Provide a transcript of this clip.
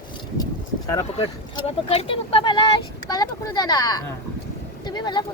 सारा पकड. हवा पकडते पप्पा, मला मला पकडू द्या ना. हा. तुम्ही मला.